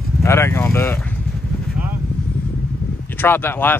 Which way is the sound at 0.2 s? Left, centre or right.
Centre.